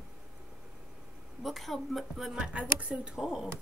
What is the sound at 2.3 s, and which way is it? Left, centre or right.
Speech, centre.